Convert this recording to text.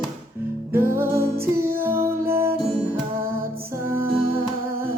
เดินเที่ยวเล่นหาดทราย